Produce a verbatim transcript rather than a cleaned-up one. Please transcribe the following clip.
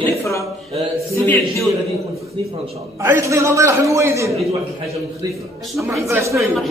خنيفره. سيدي عدي غادي نكون في خنيفره ان شاء الله. عيط لينا الله يرحم الوالدين. بغيت واحد الحاجة من خنيفره. مرحبا، شنو هي؟